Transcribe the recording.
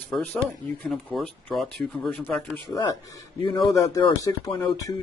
Versa, you can of course draw two conversion factors for that. You know that there are 6.02